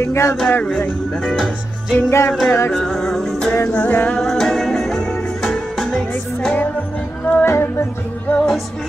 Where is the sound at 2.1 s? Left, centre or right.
Left.